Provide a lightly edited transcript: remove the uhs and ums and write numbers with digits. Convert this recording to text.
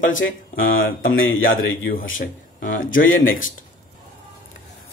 છે, તમને યાદ રહી ગયું હશે. જોઈએ નેક્સ્ટ.